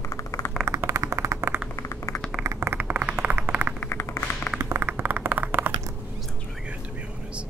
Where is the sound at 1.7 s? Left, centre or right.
Left.